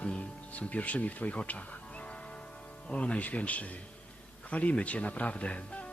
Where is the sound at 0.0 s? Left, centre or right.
Left.